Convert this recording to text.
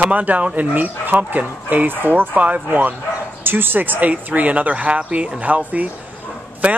Come on down and meet Pumpkin, A451-2683, another happy and healthy family.